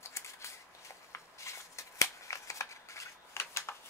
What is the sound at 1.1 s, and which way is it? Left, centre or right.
Shuffling cards, left.